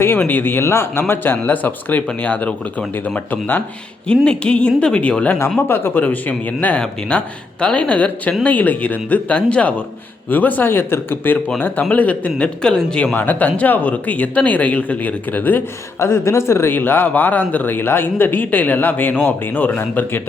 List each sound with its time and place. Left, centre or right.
0.0 s speech: left
4.1 s speech: centre
5.5 s speech: left; by 13.1 s centre
13.1 s speech: left